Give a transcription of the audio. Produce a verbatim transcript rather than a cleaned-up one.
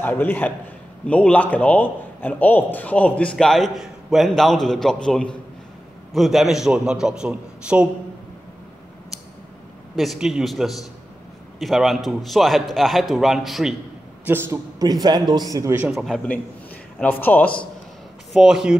I really had no luck at all, and all of, all of this guy went down to the drop zone, well, damage zone, not drop zone. So basically useless if I run two. So I had I had to run three just to prevent those situations from happening. And of course, four heal.